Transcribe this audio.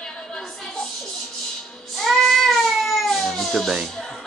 É, muito bem.